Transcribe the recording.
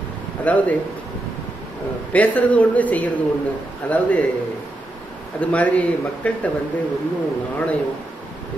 அதாவது பேசுறது ஒன்று, செய்கிறது ஒன்று. அதாவது அது மாதிரி மக்கள்கிட்ட வந்து ஒன்றும் நாணயம்.